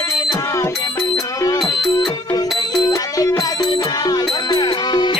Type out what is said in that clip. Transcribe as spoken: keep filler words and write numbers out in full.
நியாயமன்றோ, சிறையை வதைப்பது நியாயமன்றோ.